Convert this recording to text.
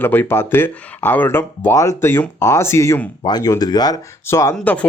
போய் பார்த்து அவரிடம் வாழ்த்தையும் ஆசியையும் வாங்கி வந்திருக்கார். ஸோ அந்த